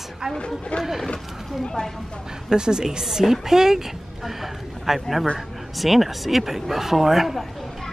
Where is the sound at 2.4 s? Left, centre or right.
Right.